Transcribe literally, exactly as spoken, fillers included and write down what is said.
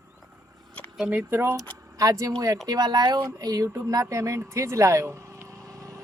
તો મિત્રો, આજે હું એક્ટિવા લાવ્યો એ યુટ્યુબના પેમેન્ટથી જ લાવ્યો.